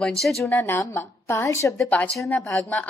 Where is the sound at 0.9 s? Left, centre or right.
Left.